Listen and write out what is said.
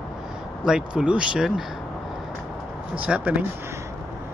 Light pollution is happening.